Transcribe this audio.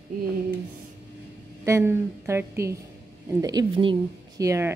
Is 10:30 in the evening here.